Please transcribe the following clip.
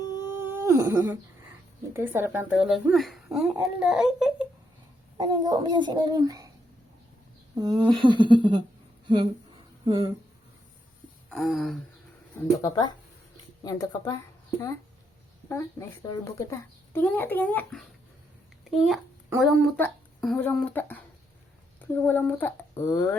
Ito, sarap ng tulog mo. Ay, ala, ay, ay. Anong gawa mo dyan sa ilalim? Ah, antok ka pa? Antok ka pa? Ha? Ha? Naistorbo kita. Tingnan nga, tingnan nga. Tingnan nga. Walang muta. Walang muta. Tingnan, walang muta. Uy.